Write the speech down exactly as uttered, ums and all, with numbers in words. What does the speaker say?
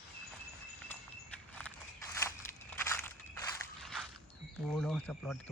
पूर्ण असा प्लॉट.